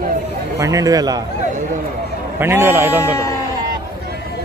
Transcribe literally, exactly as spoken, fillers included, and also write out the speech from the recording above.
పన్నెండు వేల పన్నెండు వేల ఐదు వందలు.